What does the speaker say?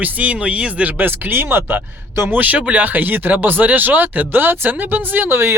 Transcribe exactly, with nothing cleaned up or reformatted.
Постійно їздиш без клімата, тому що, бляха, її треба заряджати. Да, це не бензиновий.